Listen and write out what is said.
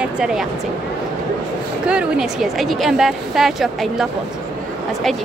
Egyszerre játszik. A kör úgy néz ki, az egyik ember felcsap egy lapot az egyik.